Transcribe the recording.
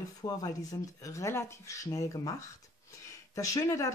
Vor, weil die sind relativ schnell gemacht. Das Schöne daran